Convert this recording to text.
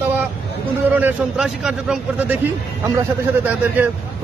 বা কোনো ধরনের সন্ত্রাসী কার্যক্রম করতে দেখি, আমরা সাথে সাথে তাদেরকে।